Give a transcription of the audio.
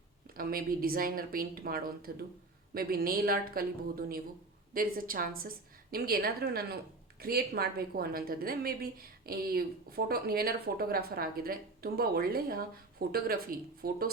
May be designer paint ಮಾಡುವಂಥದ್ದು, may be nail art ಕಲಿಬಹುದು ನೀವು. There is a chances. ನಿಮ್ಗೆ ಏನಾದರೂ ನಾನು ಕ್ರಿಯೇಟ್ ಮಾಡಬೇಕು ಅನ್ನೋಂಥದ್ದಿದೆ. ಮೇ ಬಿ ಈ ಫೋಟೋ, ನೀವೇನಾದ್ರು ಫೋಟೋಗ್ರಾಫರ್ ಆಗಿದ್ದರೆ ತುಂಬ ಒಳ್ಳೆಯ ಫೋಟೋಗ್ರಫಿ, ಫೋಟೋ.